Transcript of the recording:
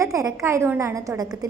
തിരക്കായതുകൊണ്ടാണ് തുടക്കത്തിൽ.